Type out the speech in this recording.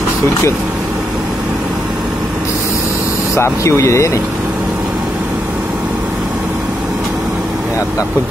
0.3 คิวอยู่นี่ นี่ครับ ตัก